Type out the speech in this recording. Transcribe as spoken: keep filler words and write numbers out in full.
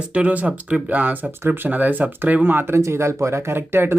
Just ഒരു സബ്സ്ക്രിപ് subscription, അതായത് subscribe മാത്രം ചെയ്താൽ പോരാ, കറക്റ്റായിട്ട്.